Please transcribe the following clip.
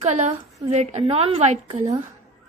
Color with a non-white color.